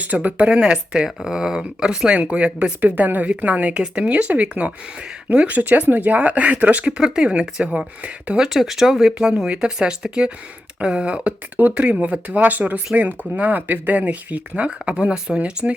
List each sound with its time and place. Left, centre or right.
0.0 s speech: right
8.4 s speech: centre